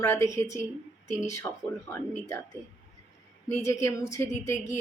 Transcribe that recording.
আমরা দেখেছি তিনি সফল হননি তাতে। নিজেকে মুছে দিতে গিয়ে।